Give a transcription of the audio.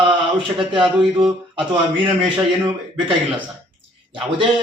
ಅವಶ್ಯಕತೆ ಅದು ಇದು ಅಥವಾ ಮೀನಮೇಷ ಏನು ಬೇಕಾಗಿಲ್ಲ ಸರ್. ಯಾವುದೇ.